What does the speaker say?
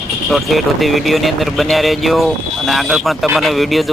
તો ઠેઠ સુધી વિડીયોની અંદર બન્યા રહેજો અને આગળ પણ તમને વિડીયો.